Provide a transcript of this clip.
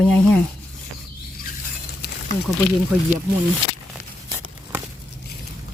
ใหญ่แฮง เพิ่นข่อยบ่เห็น ข่อยเหยียบหมุน